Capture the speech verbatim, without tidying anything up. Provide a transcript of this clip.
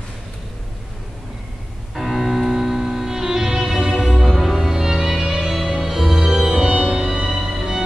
(no speech)